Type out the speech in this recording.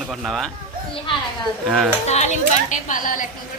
అనుకుంటున్నావా? పులిహార కాదు. ఆ. తాలింపు అంటే పలావ్ లెక్క.